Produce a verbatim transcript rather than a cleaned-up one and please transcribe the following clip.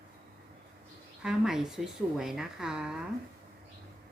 ผ้าไหมสวยๆนะคะ